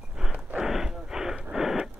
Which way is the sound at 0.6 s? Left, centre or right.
Centre.